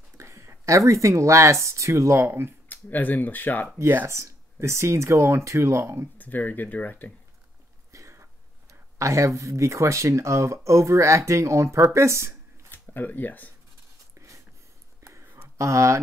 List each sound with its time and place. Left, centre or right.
0.2 s speech: right
2.7 s speech: left
3.9 s speech: right
6.1 s speech: left
7.9 s speech: right
12.7 s speech: left
14.1 s a sound: right